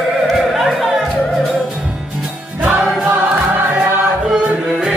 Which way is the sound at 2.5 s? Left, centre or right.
Right.